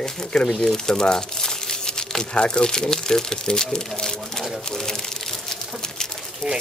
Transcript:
I'm gonna be doing some pack openings here for Sneak Peek.